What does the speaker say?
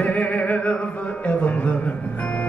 Never ever learn.